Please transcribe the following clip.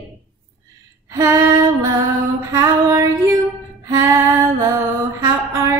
Hello, how are you? Hello, how are